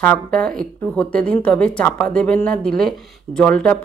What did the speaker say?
শাকটা একটু হতে দিন, তবে চাপা দেবেন না, দিলে জলটা।